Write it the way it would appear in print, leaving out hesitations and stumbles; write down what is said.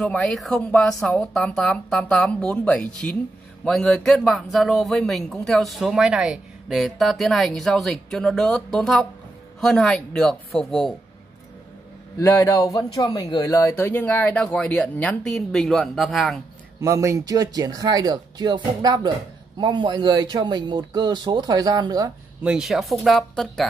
Số máy 0368888479. Mọi người kết bạn Zalo với mình cũng theo số máy này để ta tiến hành giao dịch cho nó đỡ tốn thóc. Hân hạnh được phục vụ. Lời đầu vẫn cho mình gửi lời tới những ai đã gọi điện, nhắn tin, bình luận, đặt hàng mà mình chưa triển khai được, chưa phúc đáp được. Mong mọi người cho mình một cơ số thời gian nữa, mình sẽ phúc đáp tất cả.